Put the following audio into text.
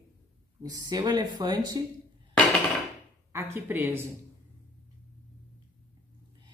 O seu elefante aqui preso.